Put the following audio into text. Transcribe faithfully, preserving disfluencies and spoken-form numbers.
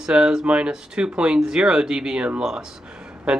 Says minus two point zero D B M loss. And